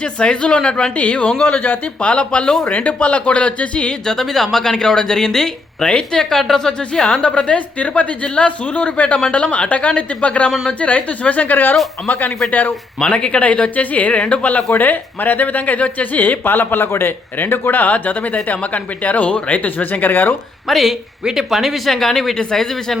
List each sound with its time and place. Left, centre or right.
0.0 s a woman's voice: left
0.9 s a woman's voice: left
4.0 s speech: centre; by 12.7 s left
13.1 s speech: left
14.7 s speech: left
17.7 s speech: left
20.7 s speech: centre
21.8 s speech: centre